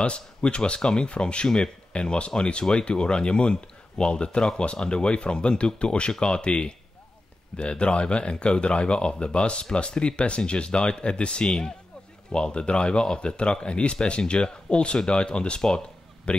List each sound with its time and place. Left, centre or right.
0.0 s speech: left